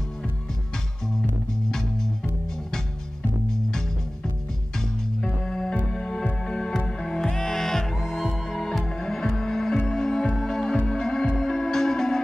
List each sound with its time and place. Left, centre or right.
5.4 s music: centre